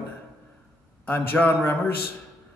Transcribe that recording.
I'm John Remmers.